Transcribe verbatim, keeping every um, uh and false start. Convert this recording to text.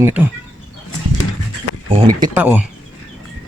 Nito. Oh, humigpit pa oh.